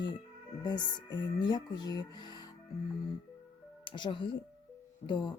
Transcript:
Без ніякої жаги до.